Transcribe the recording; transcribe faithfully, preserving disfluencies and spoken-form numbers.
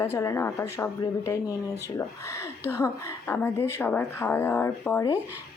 চলে না, আকাশ সব গ্রেভিটাই নিয়ে নিয়েছিলো। তো আমাদের সবার খাওয়া দাওয়ার পরে।